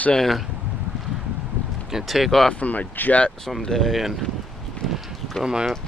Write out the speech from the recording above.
Saying I can take off from my jet someday and go my